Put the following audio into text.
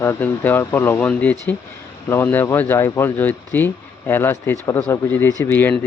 দেওয়ার পর লবণ দিয়েছি। লবণ দেওয়ার পর জায়ফল, জয়িত্রী, এলাচ, তেজপাতা সব কিছু দিয়েছি বিরিয়ানিতে।